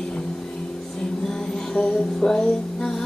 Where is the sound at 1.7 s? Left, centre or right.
Centre.